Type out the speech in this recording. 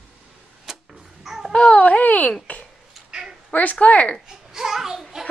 Oh, Hank! Where's Claire?